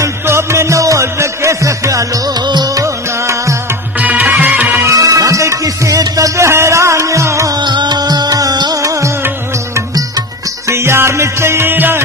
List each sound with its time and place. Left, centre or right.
0.0 s music: right
2.4 s music: right
2.7 s music: right
4.0 s music: right
4.8 s music: right
7.6 s music: right
8.8 s music: right
10.7 s music: right